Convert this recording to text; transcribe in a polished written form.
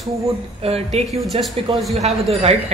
Who would take you just because you have the right.